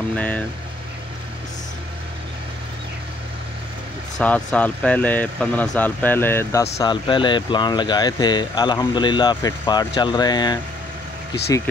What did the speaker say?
हमने 7 साल पहले, 15 साल पहले, 10 साल पहले प्लांट लगाए थे। अल्हम्दुलिल्लाह फिट फाट चल रहे हैं। किसी।